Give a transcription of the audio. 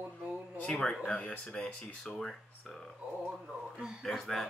She worked out yesterday and she's sore, so there's that.